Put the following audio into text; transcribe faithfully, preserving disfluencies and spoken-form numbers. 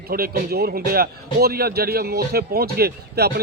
تھوڑے کمزور ہوندے آ، اوہدیاں جیہڑی اوتھے پہنچ گئے تے اپنی۔